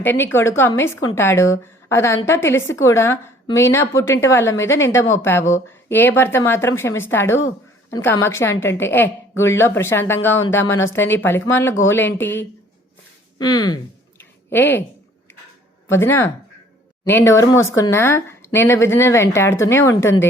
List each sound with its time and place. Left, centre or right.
0.0 s a woman's voice: centre
14.2 s a sound: centre
15.9 s a woman's voice: centre